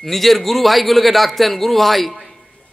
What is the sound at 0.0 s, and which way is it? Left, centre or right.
A man's voice, centre.